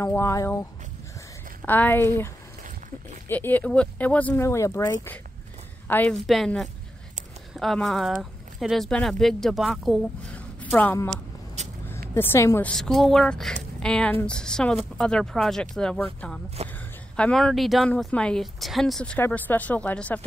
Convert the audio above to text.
A while. It wasn't really a break. It has been a big debacle from the same with schoolwork and some of the other projects that I've worked on. I'm already done with my 10 subscriber special. I just have to